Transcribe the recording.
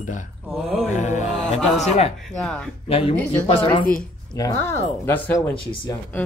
Buddha. Oh, yeah. Yang kan lah. Yeah, you pass around. Yeah. Wow. That's her when she's young.